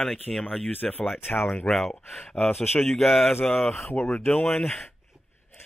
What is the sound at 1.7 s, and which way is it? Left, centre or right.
Speech, centre.